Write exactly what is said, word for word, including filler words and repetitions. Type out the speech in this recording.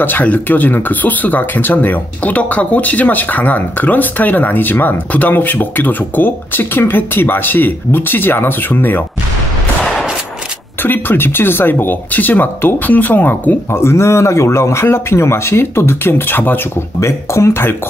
잘 느껴지는 그 소스가 괜찮네요. 꾸덕하고 치즈 맛이 강한 그런 스타일은 아니지만 부담 없이 먹기도 좋고 치킨 패티 맛이 묻히지 않아서 좋네요. 트리플 딥치즈 싸이버거, 치즈 맛도 풍성하고 은은하게 올라온 할라피뇨 맛이 또 느끼함도 잡아주고 매콤 달콤.